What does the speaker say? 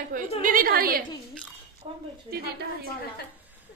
दीदी ढारिए, दीदी ढारिए।